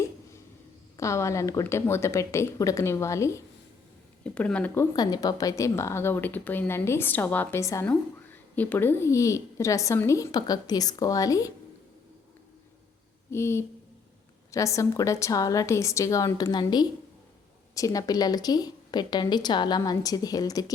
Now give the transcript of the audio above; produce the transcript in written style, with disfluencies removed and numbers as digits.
కావాలనుకుంటే మూత పెట్టి ఉడకనివ్వాలి. ఇప్పుడు మనకు కందిపప్పు అయితే బాగా ఉడికిపోయిందండి. స్టవ్ ఆపేసాను. ఇప్పుడు ఈ రసంని పక్కకు తీసుకోవాలి. ఈ రసం కూడా చాలా టేస్టీగా ఉంటుందండి. చిన్నపిల్లలకి పెట్టండి, చాలా మంచిది హెల్త్కి.